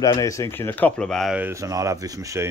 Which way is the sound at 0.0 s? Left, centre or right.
Centre.